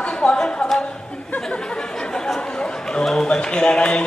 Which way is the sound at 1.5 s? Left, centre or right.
Centre.